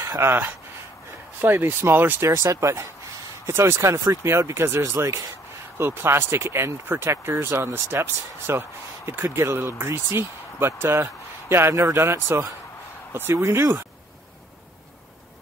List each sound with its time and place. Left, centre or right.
0.0 s speech: right
1.4 s speech: right
2.2 s speech: right